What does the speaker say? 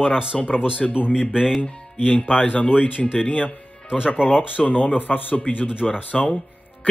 Oração para você dormir bem e em paz a noite inteirinha. Então já coloca o seu nome, eu faço o seu pedido de oração.